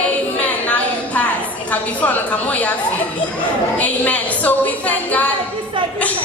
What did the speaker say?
Amen. Now you pass. Nka before no kamo ya feel. Amen. So we thank God.